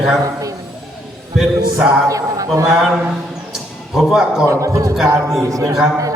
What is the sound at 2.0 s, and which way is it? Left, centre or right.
Speech, right.